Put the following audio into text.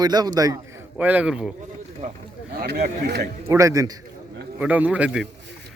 ওইলা হুদাই ওইলা করবো। আমি আর কি চাই? উড়াই দিন, ওটা উড়াই দিন।